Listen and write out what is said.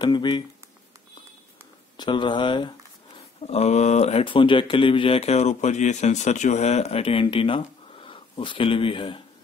भी चल रहा है और हेडफोन जैक के लिए भी जैक है और ऊपर ये सेंसर जो है I think antenna उसके लिए भी है।